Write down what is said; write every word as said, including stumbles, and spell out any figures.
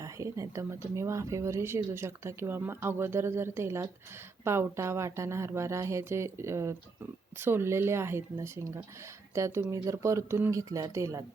आहे. नाहीतर मग तुम्ही वाफेवरही शिजू शकता किंवा मग अगोदर जर तेलात पावटा, वाटाणा, हरभरा हे जे सोललेले आहेत ना शेंगा, त्या तुम्ही जर परतून घेतल्या तेलात.